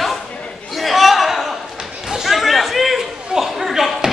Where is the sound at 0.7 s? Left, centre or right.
Centre.